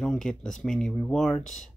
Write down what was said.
Don't get as many rewards.